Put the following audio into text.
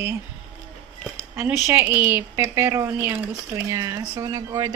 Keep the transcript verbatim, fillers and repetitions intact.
Ano siya eh, pepperoni ang gusto niya. So, nag-order.